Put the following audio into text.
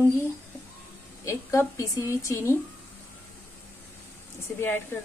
1 cup PC हुई चीनी, इसे भी ऐड कर।